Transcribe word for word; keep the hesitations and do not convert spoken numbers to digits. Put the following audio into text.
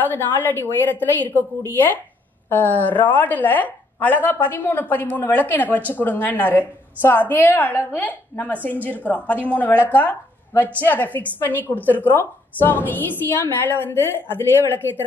அதாவது நாலடி உயரத்தில் இருக்கக்கூடிய ராடில் அழகா பதிமூணு பதிமூணு விளக்கு எனக்கு வச்சு கொடுங்கன்னாரு. ஸோ அதே அளவு நம்ம செஞ்சுருக்கிறோம். பதிமூணு விளக்கா வச்சு அதை ஃபிக்ஸ் பண்ணி கொடுத்துருக்குறோம். ஸோ அவங்க ஈஸியாக மேலே வந்து அதுலேயே விளக்கேற்றுற.